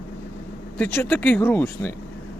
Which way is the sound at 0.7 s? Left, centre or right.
Centre.